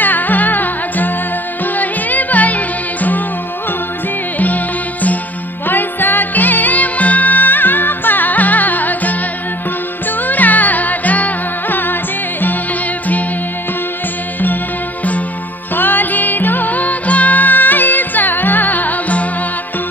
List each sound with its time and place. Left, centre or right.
0.0 s music: left
4.4 s music: left
5.7 s music: left
10.2 s music: left
15.7 s music: left